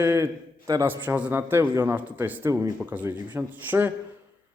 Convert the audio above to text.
Teraz przechodzę na tył i ona tutaj z tyłu mi pokazuje 93.